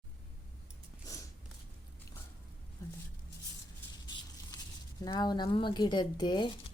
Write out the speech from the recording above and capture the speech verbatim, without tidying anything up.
ನಾವು ನಮ್ಮ ಗಿಡದ್ದೇ.